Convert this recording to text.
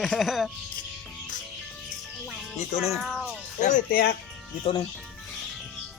นี่ตัวหนึ่ง โอ้ย แตก นี่ตัวหนึ่ง